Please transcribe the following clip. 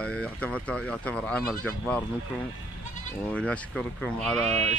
يعتبر عمل جبار منكم، ونشكركم على.